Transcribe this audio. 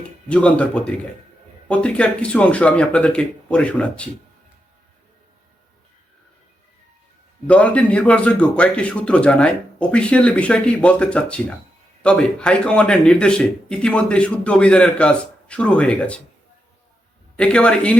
যুগান্তর পত্রিকায়। পত্রিকার কিছু অংশ আমি আপনাদেরকে পড়ে শোনাচ্ছি। দলটির নির্ভরযোগ্য কয়েকটি সূত্র জানায়, অফিসিয়ালি বিষয়টি বলতে চাচ্ছি না, তবে হাইকমান্ডের নির্দেশে ইতিমধ্যে শুদ্ধ অভিযানের কাজ শুরু হয়ে গেছে। একেবারে।